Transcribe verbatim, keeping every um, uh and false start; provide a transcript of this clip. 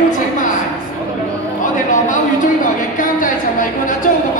邀請埋我哋羅馬與中台嘅監製陳維冠阿 Jo 同埋。